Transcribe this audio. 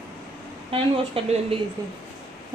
Hand wash कर लो जल्दी से।